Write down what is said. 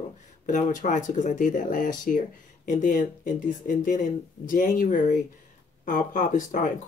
But I will try to because I did that last year. And then in January, I'll probably start.